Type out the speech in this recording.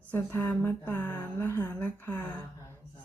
Sadāmattā hāragajā.